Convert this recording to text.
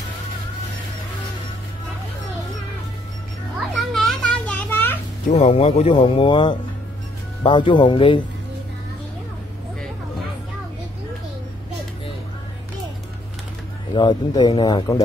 Ủa sao mẹ tao vậy ba? Chú Hùng á, của chú Hùng mua á. Bao chú Hùng đi. Rồi tính tiền nè, con.